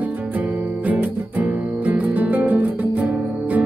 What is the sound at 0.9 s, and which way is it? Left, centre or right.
Music, right.